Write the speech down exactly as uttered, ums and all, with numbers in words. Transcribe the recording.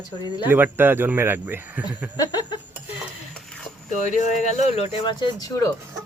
ছড়িয়ে দিলাম। ফ্লেভারটা জন্মে রাখবে। তৈরি হয়ে গেল লোটে মাছের ঝুড়ো।